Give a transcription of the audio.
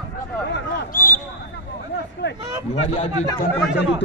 E o Ariadne está mandando.